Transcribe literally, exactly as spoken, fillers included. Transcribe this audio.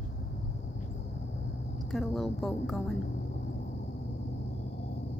Got a little boat going.